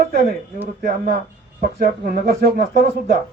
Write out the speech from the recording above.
त्याने निवृत्ती अण्णा पक्षात नगरसेवक नसताना सुद्धा.